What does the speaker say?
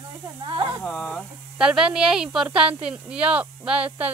Ajá. Tal vez ni es importante, yo va a estar.